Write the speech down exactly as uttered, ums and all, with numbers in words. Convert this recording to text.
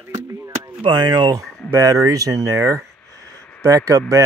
Bino batteries in there. Backup battery.